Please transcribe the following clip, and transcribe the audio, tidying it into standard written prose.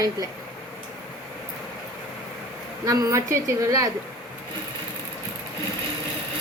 பாயிண்டில் நம்ம மடிச்சு வச்சுக்கிறோம்ல அது.